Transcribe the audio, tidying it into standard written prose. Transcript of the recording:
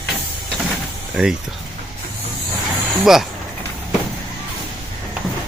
এই তো, বাহ।